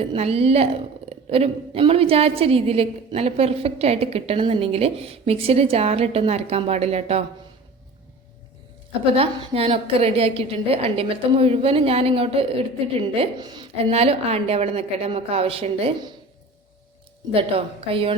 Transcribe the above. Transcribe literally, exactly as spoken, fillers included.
നല്ല ഒരു നമ്മൾ വിചാരിച്ച രീതിയിൽ നല്ല പെർഫെക്റ്റ് ആയിട്ട് കിട്ടണമെന്നുണ്ടെങ്കിൽ മിക്സിയുടെ ജാറിലിട്ടൊന്നും അരക്കാൻ പാടില്ല കേട്ടോ. അപ്പോൾ ഇതാ ഞാനൊക്കെ റെഡിയാക്കിയിട്ടുണ്ട്. അണ്ടിമരത്തെ മുഴുവനും ഞാനിങ്ങോട്ട് എടുത്തിട്ടുണ്ട്. എന്നാലും ആ അണ്ടി അവിടെ നിൽക്കട്ടെ, നമുക്ക് ആവശ്യമുണ്ട്. ഇതട്ടോ കൈ.